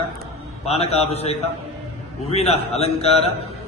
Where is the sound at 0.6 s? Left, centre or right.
Left.